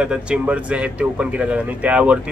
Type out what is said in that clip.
जातात, चेंबर्स जे आहेत ते ओपन केले जातात आणि त्यावरती.